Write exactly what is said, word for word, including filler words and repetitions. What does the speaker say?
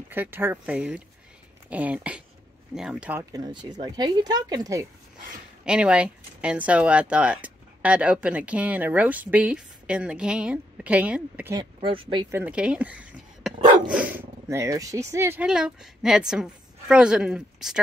Cooked her food, and now I'm talking, and she's like, who are you talking to? Anyway, and so I thought I'd open a can of roast beef in the can. A can? A can, roast beef in the can. There she said hello. And had some frozen stir.